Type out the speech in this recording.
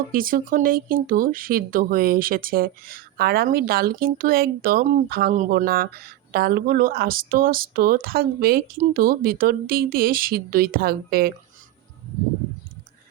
কিছুক্ষণেই কিন্তু সিদ্ধ হয়ে এসেছে। আর আমি ডাল কিন্তু একদম ভাঙবো না, ডালগুলো আস্ত আস্ত থাকবে, কিন্তু ভিতর দিক দিয়ে সিদ্ধই থাকবে।